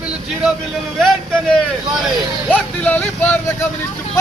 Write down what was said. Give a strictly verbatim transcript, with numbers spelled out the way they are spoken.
Bill, zero బిల్లులు వెంటనే వర్ధిల్లాలి భారత కమ్యూనిస్టు.